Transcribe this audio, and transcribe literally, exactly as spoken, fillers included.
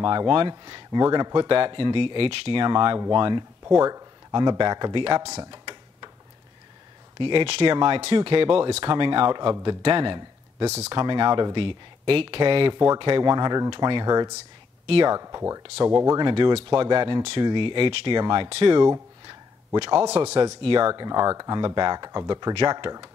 I one, and we're gonna put that in the H D M I one port on the back of the Epson. The H D M I two cable is coming out of the Denon. This is coming out of the eight K, four K, one hundred twenty hertz eARC port. So what we're gonna do is plug that into the H D M I two, which also says eARC and A R C on the back of the projector.